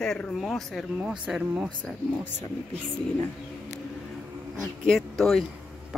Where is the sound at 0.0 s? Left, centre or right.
Centre.